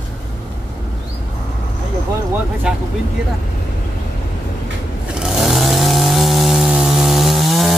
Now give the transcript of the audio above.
Bây giờ quên phải sạc cục pin kia đó.